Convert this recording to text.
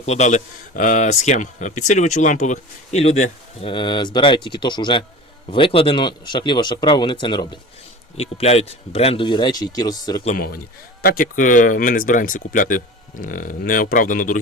Викладали схем підсилювачів лампових, і люди збирають тільки то, що вже викладено, шаг ліво, шаг право, вони це не роблять. І купляють брендові речі, які розрекламовані. Так як ми не збираємося купляти неоправдано дорогі.